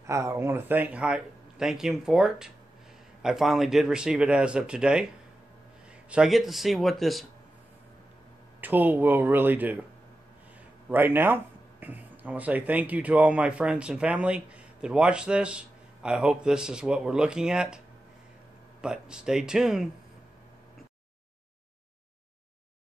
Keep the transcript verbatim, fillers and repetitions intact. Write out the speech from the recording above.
Uh, I want to thank, thank him for it. I finally did receive it as of today. So I get to see what this tool will really do. Right now, I want to say thank you to all my friends and family that watch this. I hope this is what we're looking at. But stay tuned.